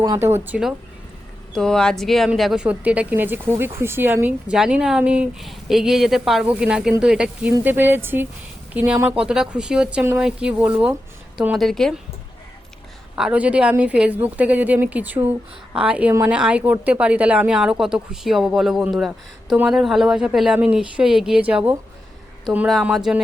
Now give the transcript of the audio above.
বানাতে হচ্ছিলো। তো আজকে আমি দেখো সত্যি এটা কিনেছি, খুবই খুশি আমি। জানি না আমি এগিয়ে যেতে পারবো কি না, কিন্তু এটা কিনতে পেরেছি, কিনে আমার কতটা খুশি হচ্ছে আমি তোমায় কী বলবো তোমাদেরকে। আরও যদি আমি ফেসবুক থেকে যদি আমি কিছু আয় করতে পারি, তাহলে আমি আরও কত খুশি হব বলো বন্ধুরা। তোমাদের ভালোবাসা পেলে আমি নিশ্চয়ই এগিয়ে যাব। তোমরা আমার জন্য।